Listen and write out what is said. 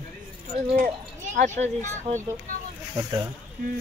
అట్లా తీసుకోవద్దు. వద్దా?